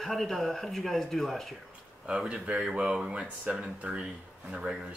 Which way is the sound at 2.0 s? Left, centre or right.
Centre.